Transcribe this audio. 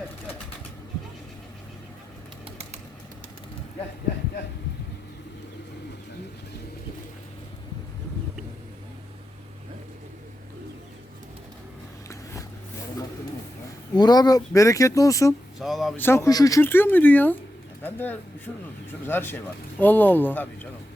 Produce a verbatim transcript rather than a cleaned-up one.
Gel gel gel. Uğur abi bereketli olsun. Sağ ol abi. Sen kuş uçurtuyor muydun ya? Ben de uçururuz, uçururuz, her şey var. Allah Allah. Tabii canım.